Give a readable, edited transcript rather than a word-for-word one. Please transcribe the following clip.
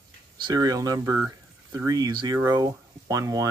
Serial number 3011.